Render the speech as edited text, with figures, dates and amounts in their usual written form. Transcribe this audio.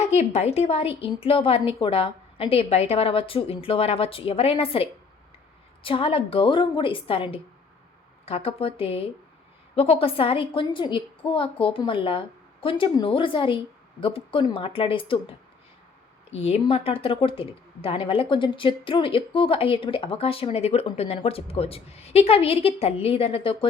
అలాగే బయటి వారి ఇంట్లో వారిని కూడా, అంటే బయట వారు అవ్వచ్చు, ఇంట్లో వారు అవ్వచ్చు, ఎవరైనా సరే చాలా గౌరవం కూడా ఇస్తారండి. కాకపోతే ఒక్కొక్కసారి కొంచెం ఎక్కువ కోపం వల్ల కొంచెం నోరు జారి గబుక్కొని మాట్లాడేస్తూ ఉంటారు. ఏం మాట్లాడతారో కూడా తెలియదు. దానివల్ల కొంచెం శత్రువులు ఎక్కువగా అయ్యేటువంటి అవకాశం అనేది కూడా ఉంటుందని కూడా చెప్పుకోవచ్చు. ఇక వీరికి తల్లిదండ్రులతో